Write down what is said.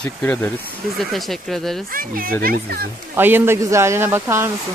Teşekkür ederiz. Biz de teşekkür ederiz. İzlediniz bizi. Ayın da güzelliğine bakar mısın?